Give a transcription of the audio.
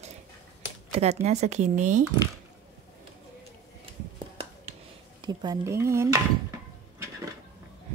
Dratnya segini dibandingin.